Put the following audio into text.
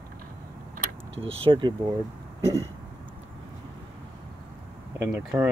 to the circuit board, and the current